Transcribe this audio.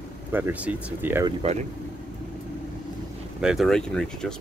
Leather seats with the Audi badging. And I have the right can reach adjustment.